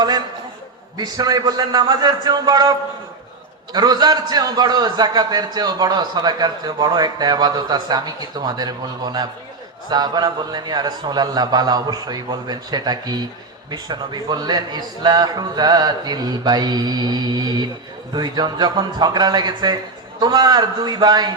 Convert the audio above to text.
বলেন, বিশ্বনবী বললেন, নামাজের চেয়েও বড়, রোজার চেয়েও বড়, যাকাতের চেয়েও বড়, সাদাকার চেয়েও বড় একটা ইবাদত আছে, আমি কি তোমাদের বলবো না? সাহাবারা বললেন, ইয়া রাসূলুল্লাহ, বালা, অবশ্যই বলবেন, সেটা কি? বিশ্বনবী বললেন, ইসলাহু যাতিল বাইন। দুইজন যখন ঝগড়া লেগেছে, তোমার দুই ভাই।